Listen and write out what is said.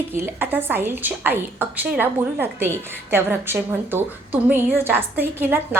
देखील आता साहिलची आई अक्षयला बोलू लागते. त्यावर अक्षय म्हणतो, तुम्ही जर जास्त हे केलात ना.